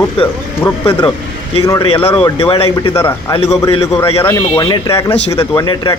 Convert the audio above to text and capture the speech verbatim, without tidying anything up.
Group group ಇದ್ರು. ಈಗ ನೋಡ್ರಿ, ಎಲ್ಲರೂ ಡಿವೈಡ್ ಆಗಿಬಿಟ್ಟಿದ್ದಾರೆ. ಅಲ್ಲಿಗೊಬ್ರು ಇಲ್ಲಿಗೊಬ್ರು ಆಗ್ಯಾರ. ನಿಮ್ಗೆ ಒಂದೇ ಟ್ರ್ಯಾಕ್ನ ಸಿಗ್ತೈತಿ, ಒಂದೇ ಟ್ರ್ಯಾಕ್.